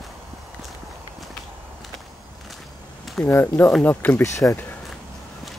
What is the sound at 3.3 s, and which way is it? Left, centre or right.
Speech, left.